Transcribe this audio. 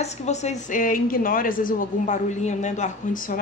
Peço que vocês ignorem, às vezes, algum barulhinho, né, do ar-condicionado.